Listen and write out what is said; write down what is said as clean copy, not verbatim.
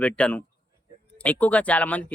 పెట్టాను. ఎక్కువగా చాలామంది.